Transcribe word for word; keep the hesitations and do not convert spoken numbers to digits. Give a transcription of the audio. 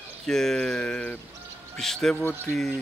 Και πιστεύω ότι